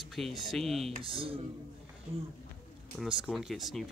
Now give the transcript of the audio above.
PCs. When the school gets new.